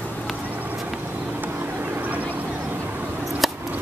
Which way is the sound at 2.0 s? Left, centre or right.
Right.